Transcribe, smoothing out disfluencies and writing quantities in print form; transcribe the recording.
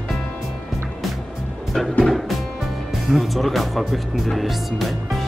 Зураг авах объектын дээр ирсэн байна.